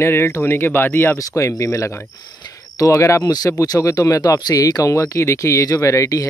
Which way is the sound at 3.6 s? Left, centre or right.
Left.